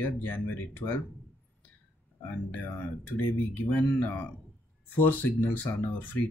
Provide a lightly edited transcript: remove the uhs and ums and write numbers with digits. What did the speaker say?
January 12, and today we given four signals on our free